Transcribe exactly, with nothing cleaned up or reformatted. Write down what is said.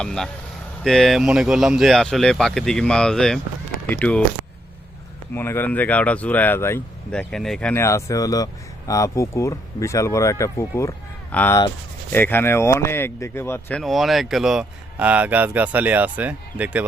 না। তে মনে করলাম যে আসলে প্রাকৃতিক মাঝে একটু মনে করেন যে গাওটা জুড়ায়া যায়। দেখেন এখানে আছে হলো পুকুর, বিশাল বড় একটা পুকুর। আর এখানে অনেক দেখতে পাচ্ছেন অনেক হলো গাছগাছালি আছে দেখতে।